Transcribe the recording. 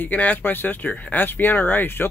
You can ask my sister. Ask Vienna Rice. She'll